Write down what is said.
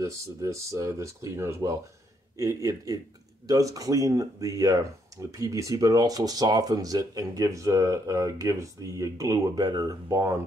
This cleaner as well. It does clean the PVC, but it also softens it and gives the glue a better bond.